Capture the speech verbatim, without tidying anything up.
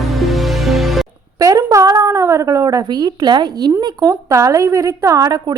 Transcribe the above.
பெரும்பாலானவர்களோட வீட்டில் இன்றைக்கும் தலைவிரித்து ஆடக்கூடிய.